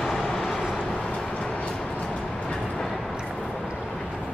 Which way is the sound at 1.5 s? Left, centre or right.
Left.